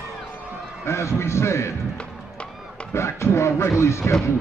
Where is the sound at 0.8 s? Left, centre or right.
Left.